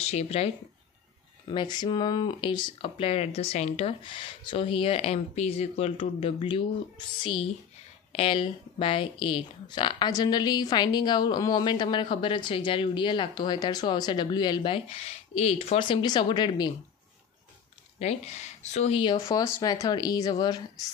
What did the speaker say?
Shape, right? Maximum is applied at the center. So here MP is equal to WC L by 8. So આ generally finding out moment તમારે ખબર જ છે, જ્યારે UDL લાગતો હોય ત્યારે શું આવશે? WL by 8 for simply supported beam, right? So here first method is our.